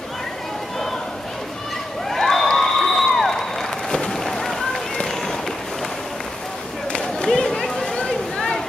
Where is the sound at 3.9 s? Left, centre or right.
Centre.